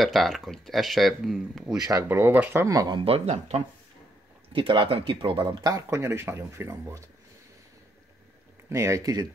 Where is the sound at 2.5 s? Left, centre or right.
Right.